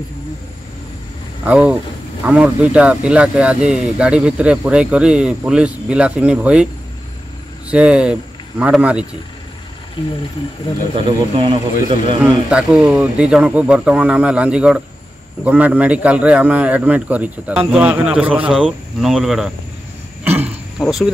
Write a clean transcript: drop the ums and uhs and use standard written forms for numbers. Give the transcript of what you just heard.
ଆଉ ଆମର ଦୁଇଟା ପିଲାକେ ଆଜି ଗାଡ଼ି ଭିତରେ ପୂରେଇ କରି ପୁଲିସ ବିଲାସିନୀ ଭୋଇ ସେ ମାଡ଼ ମାରିଛି। ତାକୁ ବର୍ତ୍ତମାନ ହସ୍ପିଟାଲରେ ତାକୁ 2 ଜଣକୁ ବର୍ତ୍ତମାନ ଆମେ ଲାଞ୍ଜିଗଡ଼ ଗଭର୍ଣ୍ଣମେଣ୍ଟ ମେଡ଼ିକାଲରେ ଆମେ ଆଡମିଟ୍ କରିଛୁ ତାକୁ। ଗୁପ୍ତେଶ୍ୱର ସାହୁ, ନଙ୍ଗଲବେଡ଼ା। ଅସୁବିଧା।